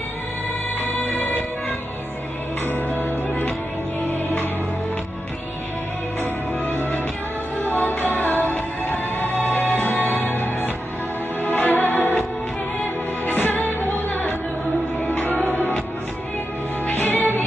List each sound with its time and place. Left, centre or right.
0.7 s music: left
2.6 s music: left
6.6 s music: left
13.2 s music: left
16.8 s music: left